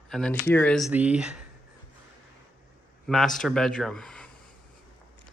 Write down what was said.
And then here is the master bedroom.